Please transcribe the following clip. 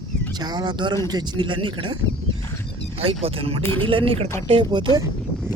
చాలా దూరం నుంచి వచ్చే నీళ్ళన్నీ ఇక్కడ ఆగిపోతాయి అనమాట. ఈ నీళ్ళన్నీ ఇక్కడ కట్ అయిపోతే.